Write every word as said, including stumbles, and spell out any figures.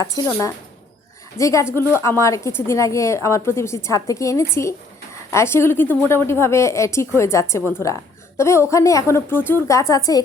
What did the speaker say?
যাচ্ছিল না। যে গাছগুলো আমার কিছুদিন আগে আমার প্রতিবেশীর ছাদ থেকে এনেছি, সেগুলো কিন্তু মোটামুটিভাবে ঠিক হয়ে যাচ্ছে বন্ধুরা। তবে ওখানে এখনও প্রচুর গাছ আছে।